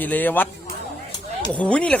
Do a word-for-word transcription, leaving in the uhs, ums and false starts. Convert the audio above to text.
เรวัต โอ้โหนี่แหละ